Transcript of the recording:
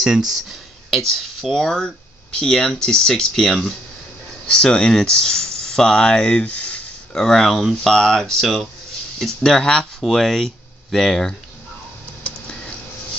Since it's 4 p.m. to 6 p.m. So, and it's 5, around 5, so they're halfway there.